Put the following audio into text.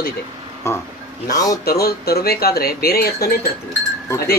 ಇದೆ. ನಾವು ತರಬೇಕಾದ್ರೆ ಬೇರೆ ಎತ್ತನ್ನೇ ತರ್ತೀವಿ. ಅದೇ.